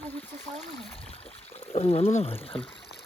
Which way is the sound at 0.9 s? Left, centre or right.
Centre.